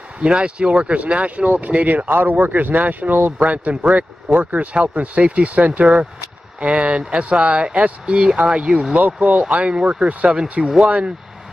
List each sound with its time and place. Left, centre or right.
0.2 s speech: right
2.0 s a man's voice: right
3.4 s speech: right
9.4 s speech: right
10.6 s speech: centre